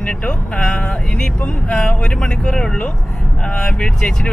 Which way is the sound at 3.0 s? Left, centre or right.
Centre.